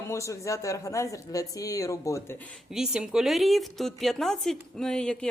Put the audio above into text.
Можу взяти органайзер для цієї роботи. 8 кольорів, тут 15, як я